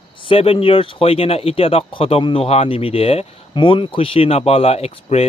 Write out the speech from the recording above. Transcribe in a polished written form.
7 years hoi kena itia tak khotom noha nimite mon khushi napala express.